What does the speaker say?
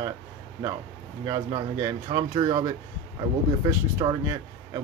No, you guys are not going to get any commentary of it. I will be officially starting it, and